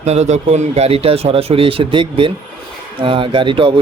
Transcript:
আপনারা যখন গাড়িটা সরাসরি এসে দেখবেন, গাড়িটা।